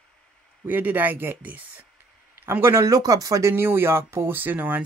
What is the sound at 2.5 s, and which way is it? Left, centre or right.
Speech, right.